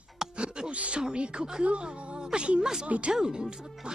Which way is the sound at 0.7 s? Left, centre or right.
Right.